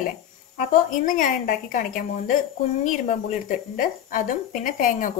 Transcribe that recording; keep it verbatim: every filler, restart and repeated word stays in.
അല്ലേ? അപ്പോൾ ഇന്ന് ഞാൻ ഉണ്ടാക്കി കാണിക്കാൻ പോകുന്നത് കുഞ്ഞിരുമ്പമ്പുളി എടുത്തിട്ടുണ്ട്, അതും പിന്നെ തേങ്ങ.